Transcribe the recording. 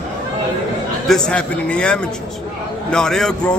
This happened in the amateurs. Now they're grown.